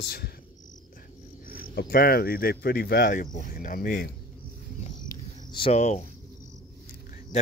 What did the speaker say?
Apparently they're pretty valuable, you know what I mean? So.